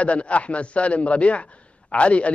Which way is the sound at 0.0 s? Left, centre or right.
Left.